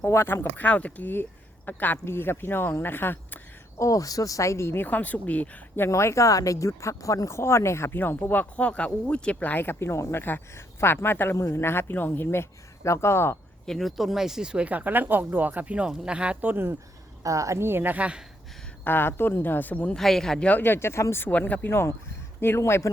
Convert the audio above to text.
เพราะว่าทำกับข้าวตะกี้อากาศดีกับพี่น้องนะคะ โอ้สดใสดีมีความสุขดี อย่างน้อยก็ได้หยุดพักผ่อนข้อเนี่ยค่ะพี่น้องเพราะว่าข้อกับอู้เจ็บหลายค่ะพี่น้องนะคะ ฝาดมาแต่ละมือนะคะ พี่น้องเห็นไหมแล้วก็เห็นดูต้นไม้สวยๆค่ะกำลังออกดอกค่ะพี่น้องนะคะ ต้นอันนี้นะคะ ต้นสมุนไพรค่ะ เดี๋ยวจะทำสวนค่ะพี่น้อง นี่ลุงใหม่เพิ่น